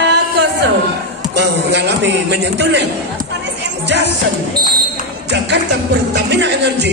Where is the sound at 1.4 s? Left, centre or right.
Right.